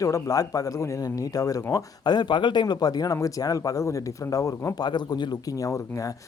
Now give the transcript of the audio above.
வீட்டோட பிளாக் பார்க்கறதுக்கு கொஞ்சம் நீட்டாகவும் இருக்கும். அதே மாதிரி பகல் டைமில் பார்த்தீங்கன்னா நமக்கு சேனல் பார்க்கறது கொஞ்சம் டிஃப்ரெண்ட்டாகவும் இருக்கும், பார்க்கறதுக்கு கொஞ்சம் லுக்கிங்காகவும் இருக்குங்க.